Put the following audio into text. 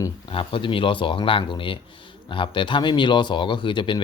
นะครับเขาจะมีรอสอข้างล่างตรงนี้นะครับ แต่ถ้าไม่มีรอสอก็คือจะเป็น